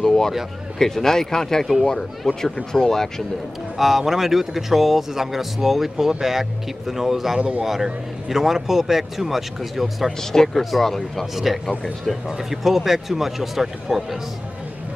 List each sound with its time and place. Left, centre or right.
0.0 s speech: centre
3.7 s speech: centre
7.3 s speech: right
7.6 s speech: centre
11.3 s speech: centre